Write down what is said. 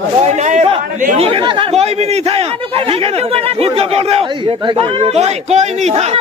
ठीक है ना? कोई भी नहीं था यहाँ, ठीक है ना? झूठ क्यों बोल रहे हो? कोई नहीं था।